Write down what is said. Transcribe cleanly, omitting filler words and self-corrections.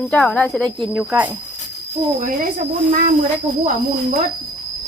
เจ้าได้สิได้กินอยู่ใกล้ ปลูกให้ได้สะบุญมามือได้ก็หัวมุนเบิด